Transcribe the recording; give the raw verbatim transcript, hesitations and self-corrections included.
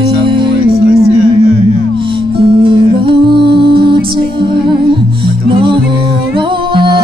That voice, yeah, yeah, yeah. Nor a water, nor a.